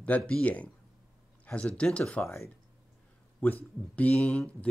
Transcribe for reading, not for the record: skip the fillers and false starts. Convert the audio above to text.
That being has identified with being the